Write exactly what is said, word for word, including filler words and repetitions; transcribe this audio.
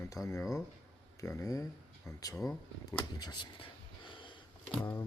단엽, 변에 많죠. 뿌리 괜찮습니다. 다음.